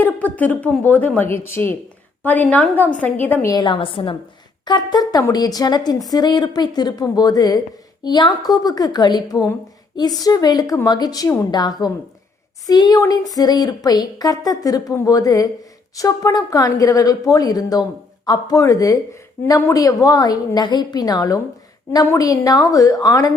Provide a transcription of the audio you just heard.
சிறையிருப்பு திருப்பும் போது மகிழ்ச்சி. 14ஆம் சங்கீதம் 7ஆம் வசனம். கர்த்தர் தம்முடைய ஜனத்தின் சிறையிருப்பை திருப்பும் போது யாக்கோபுக்கு களிப்பும் இஸ்ரவேலுக்கு மகிழ்ச்சி உண்டாகும். சீயோனின் சிறையிருப்பை கர்த்தர் திருப்பும் போது சொப்பனம் காண்கிறவர்கள் போல் இருந்தோம். அப்பொழுது நம்முடைய வாய் நகைப்பினாலும் நம்முடைய நாவு ஆனந்த.